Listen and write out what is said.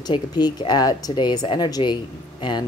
Take a peek at today's energy and